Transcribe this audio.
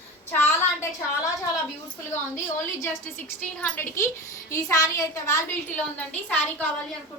చాలా అంటే చాలా చాలా బ్యూటిఫుల్ గా ఉంది. ఓన్లీ జస్ట్ 1600కి ఈ శారీ అయితే అవైలబిలిటీలో ఉందండి. శారీ కావాలి అనుకుంటే.